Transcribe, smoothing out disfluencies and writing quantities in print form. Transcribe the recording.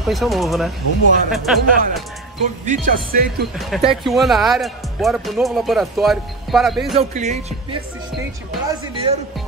Conhecer o novo, né? Vambora, vambora. Convite aceito, Tech One na área, bora pro novo laboratório. Parabéns ao cliente persistente brasileiro.